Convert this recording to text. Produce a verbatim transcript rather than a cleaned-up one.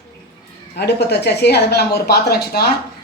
அடுப்பத்தை வச்சாச்சு. அது மேலே நம்ம ஒரு பாத்திரம் வச்சுட்டோம்.